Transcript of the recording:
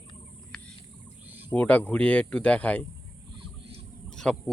পুরোটা ঘুরিয়ে একটু দেখাই। সব।